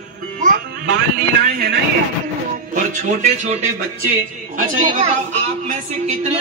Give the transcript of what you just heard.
बाल लीलाएं हैं ना ये, और छोटे छोटे बच्चे। अच्छा ये बताओ, आप में से कितने